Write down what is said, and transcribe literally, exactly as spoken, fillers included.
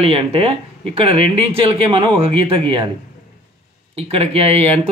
అంటే ఇక్కడ రెండించెలకే మనం ఒక గీత గీయాలి. ఇక్కడికి ఎంత.